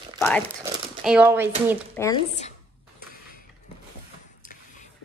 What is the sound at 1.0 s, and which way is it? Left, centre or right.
Speech, centre.